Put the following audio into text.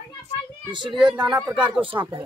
इसलिए नाना प्रकार के सांप है।